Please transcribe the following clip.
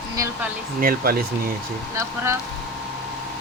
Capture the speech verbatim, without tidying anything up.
Nail polish. Nail polish নিয়েছি। ତାପରେ।